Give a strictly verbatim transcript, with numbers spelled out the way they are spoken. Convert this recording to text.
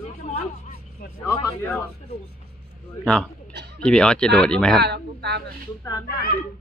เอา พี่บีออสจะโดดอีกไหมครับ